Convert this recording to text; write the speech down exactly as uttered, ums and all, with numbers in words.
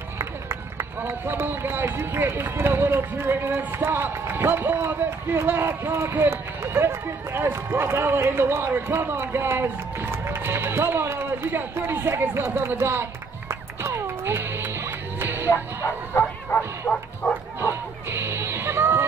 Oh, come on, guys. You can't just get a little cheering and then stop. Come on, let's get loud, Conklin. Let's get S Club Ella in the water. Come on, guys. Come on, Ella. You got thirty seconds left on the dock. Come on.